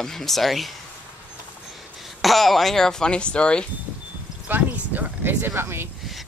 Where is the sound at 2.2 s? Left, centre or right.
Centre.